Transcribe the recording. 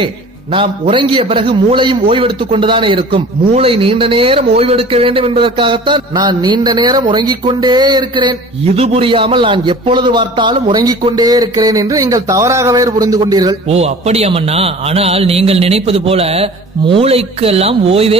நாம் உறங்கிய பிறகு மூளையும் ஓய்வெடுத்துக் கொண்டுதானே இருக்கும். மூளை நீண்ட நேரம் ஓய்வெடுக்க வேண்டும் என்பதற்காகத்தான் நான் நீண்ட நேரம் உறங்கிக் கொண்டே இருக்கிறேன். இது புரியாமல் நான் எப்பொழுது பார்த்தாலும் உறங்கிக் கொண்டே இருக்கிறேன் என்று நீங்கள் தவறாக வேறு புரிந்து கொண்டீர்கள். ஓ, அப்படியா மன்னா? ஆனால் நீங்கள் நினைப்பது போல மூளைக்கெல்லாம் ஓய்வே.